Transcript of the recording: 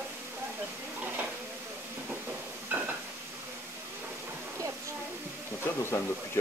Pieprz. No co dostałem do picia?